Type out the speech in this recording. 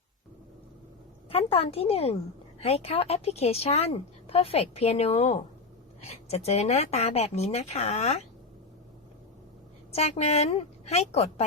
ขั้นตอนที่ 1 ให้เข้าแอปพลิเคชัน Perfect Piano จะเจอหน้าตาแบบนี้นะคะ จากนั้นให้กดไป